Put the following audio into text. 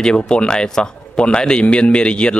ជាប្រពន្ធឯងសោះ ប្រពន្ធឯងដូចមានមារយាទ។